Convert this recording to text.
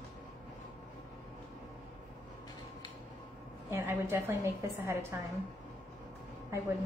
And I would definitely make this ahead of time. I would